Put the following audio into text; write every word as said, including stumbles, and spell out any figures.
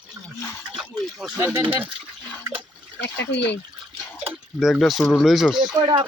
একটা কই এই। ব্যাগটা ছোট লইছস। কয়টা?